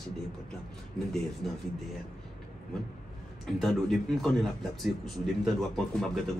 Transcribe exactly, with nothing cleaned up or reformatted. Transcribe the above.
Dèyè pòt la, m dèyè nan vit dèyè. M tande w, depi m konnen l ap tire kou sou, depi m tande w ap pran kou, m ap gentan.